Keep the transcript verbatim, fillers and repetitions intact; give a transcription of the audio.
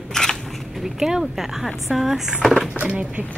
Here we go, we've got hot sauce, and I picked